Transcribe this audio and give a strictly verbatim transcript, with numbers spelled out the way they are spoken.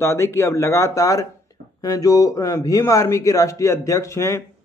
बता दें कि अब लगातार जो भीम आर्मी के राष्ट्रीय अध्यक्ष हैं।